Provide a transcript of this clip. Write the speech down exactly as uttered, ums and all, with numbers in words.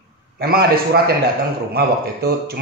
Memang ada surat yang datang ke rumah waktu itu, cuma.